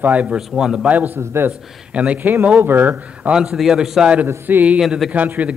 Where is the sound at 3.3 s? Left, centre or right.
Centre.